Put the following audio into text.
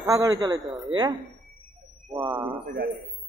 गाड़ी चलते हो ये? वाह।